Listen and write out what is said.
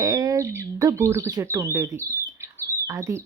పెద్ద బూరుగు చెట్టు ఉండేది. అది.